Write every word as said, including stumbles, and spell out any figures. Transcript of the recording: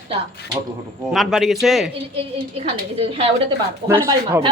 হটো হটো। Nut বাড়ি গেছে। এই- এই- এই- এখানে এই যে, হ্যাঁ, ওটাতে বার, ওখানে বাড়ি মার। হবে।